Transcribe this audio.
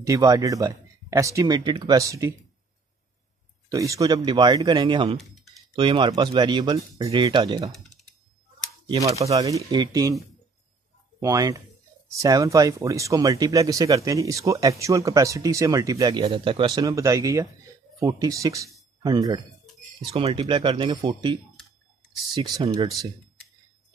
Divided by estimated capacity. तो इसको जब डिवाइड करेंगे हम तो ये हमारे पास वेरिएबल रेट आ जाएगा। ये हमारे पास आ गया जी 18.75। और इसको मल्टीप्लाई किससे करते हैं जी, इसको एक्चुअल कैपेसिटी से मल्टीप्लाई किया जाता है। क्वेश्चन में बताई गई है 4600, इसको मल्टीप्लाई कर देंगे 4600 से।